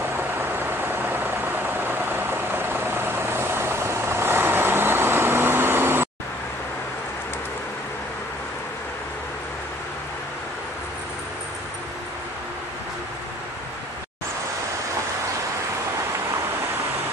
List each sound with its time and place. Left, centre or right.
0.0 s vehicle: right